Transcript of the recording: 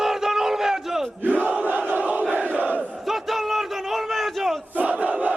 Yılanlardan olmayacağız. Yılanlardan olmayacağız. Satanlardan olmayacağız.